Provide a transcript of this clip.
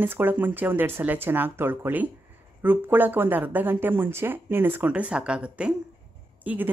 ನೆನೆಸ್ಕೊಳ್ಳೋಕೆ ಮುಂಚೆ ಒಂದೆರಡು ಸಲ ಚೆನ್ನಾಗಿ ತೊಳ್ಕೊಳ್ಳಿ. ರುಬ್ಕೊಳ್ಳೋಕೆ ಒಂದು ಅರ್ಧ ಗಂಟೆ ಮುಂಚೆ ನೆನೆಸ್ಕೊಂಡ್ರೆ ಸಾಕಾಗುತ್ತೆ. ಈಗ.